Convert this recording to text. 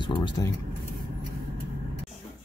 Is where we're staying.